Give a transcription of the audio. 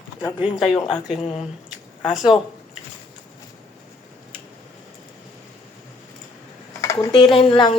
Naghintay yung aking aso. Kunti rin lang.